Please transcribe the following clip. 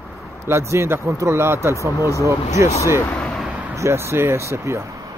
L'azienda controllata, il famoso GSE, GSE SPA.